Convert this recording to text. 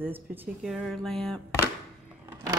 This particular lamp.